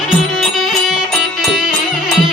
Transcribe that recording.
(no speech)